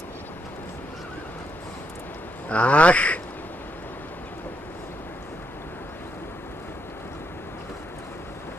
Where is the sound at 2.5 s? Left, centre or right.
Left.